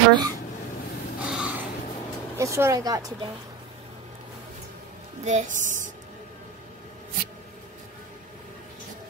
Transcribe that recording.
Guess what I got today? This.